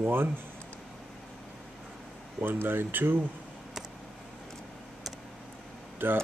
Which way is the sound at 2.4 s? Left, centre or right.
Right.